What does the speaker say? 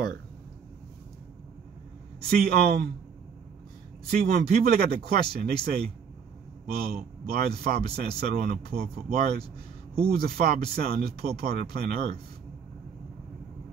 See, when people look at the question, they say, well, why is the 5% settled on the poor? Who's the 5% on this poor part of the planet Earth?